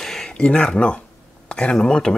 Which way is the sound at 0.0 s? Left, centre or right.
Centre.